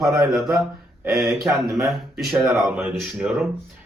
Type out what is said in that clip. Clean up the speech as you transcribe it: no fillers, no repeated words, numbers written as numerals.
Parayla da kendime bir şeyler almayı düşünüyorum.